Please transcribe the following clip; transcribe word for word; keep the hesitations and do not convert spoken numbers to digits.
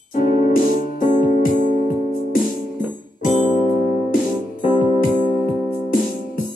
(no speech)